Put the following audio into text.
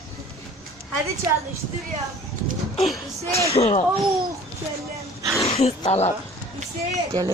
Hadi çalıştır ya. Hüseyin. Oh kellem. Salak. Hüseyin. Gel.